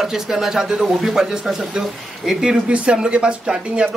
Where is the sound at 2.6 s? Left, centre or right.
Right.